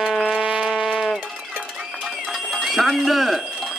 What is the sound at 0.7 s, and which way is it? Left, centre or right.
Music, centre.